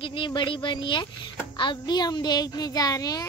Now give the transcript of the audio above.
कितनी बड़ी बनी है। अब भी हम देखने जा रहे हैं।